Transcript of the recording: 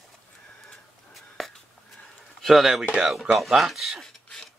So there we go, got that.